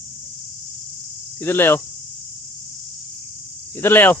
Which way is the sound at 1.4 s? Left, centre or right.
Centre.